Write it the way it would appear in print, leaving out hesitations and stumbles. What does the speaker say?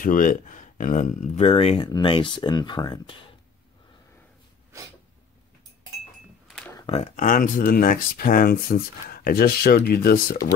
To it and a very nice imprint. All right, on to the next pen. Since I just showed you this